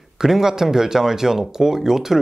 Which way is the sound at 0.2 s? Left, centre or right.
Centre.